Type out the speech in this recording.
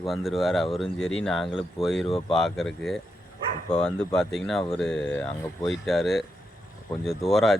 வந்துடுவார் அவரும் சரி, நாங்களும் போயிடுவோம் பார்க்கறக்கு. இப்போ வந்து பார்த்திங்கன்னா அவர் அங்கே போயிட்டார். கொஞ்சம் தூரம்.